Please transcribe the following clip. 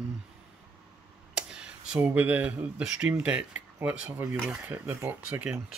So with the Streamdeck, let's have a wee look at the box again.